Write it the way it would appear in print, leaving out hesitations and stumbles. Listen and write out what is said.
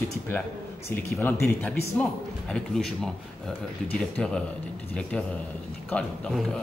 Type-là, c'est l'équivalent d'un établissement avec logement de directeur d'école. Donc,